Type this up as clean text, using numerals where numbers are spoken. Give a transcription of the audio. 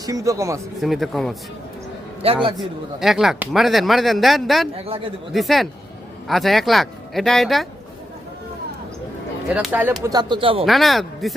সীমিত কম আছে। সীমিত কম আছে। 1 লাখ দিয়ে দেবো। 1 লাখ মারে দেন, মারে দেন, দেন দেন। 1 লাখে দেবো। দিছেন? আচ্ছা, 1 লাখ। এটা এটা এটা চাইলে 75 চাবো। না না, দিছেন।